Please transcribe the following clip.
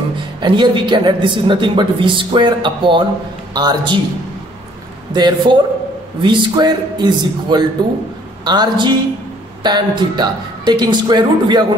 And here we can write this is nothing but V square upon Rg. Therefore, V square is equal to Rg tan theta. Taking square root, we are going